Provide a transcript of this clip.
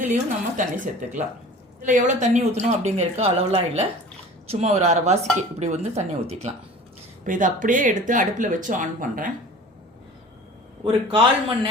இதுலேயும் நம்ம தண்ணி சேர்த்துக்கலாம். இதில் எவ்வளோ தண்ணி ஊற்றணும் அப்படிங்கிறதுக்கு அளவுலாம் இல்லை, சும்மா ஒரு அரைவாசிக்கு இப்படி வந்து தண்ணி ஊற்றிக்கலாம். இப்போ இதை அப்படியே எடுத்து அடுப்பில் வச்சு ஆன் பண்ணுறேன். ஒரு 1/4 மணி.